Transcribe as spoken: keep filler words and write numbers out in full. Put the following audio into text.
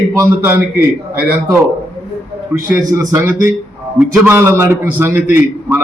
పొందటానికి ఆయన ఎంతో కృషి చేసిన సంగతి, ఉద్యమాలు నడిపిన సంగతి మన.